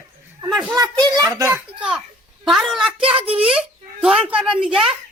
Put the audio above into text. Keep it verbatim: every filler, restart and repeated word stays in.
আমার পোলা তিন লাখ টাকা দিত, বারো লাখ টাকা দিবি দোকান করবার নিগে।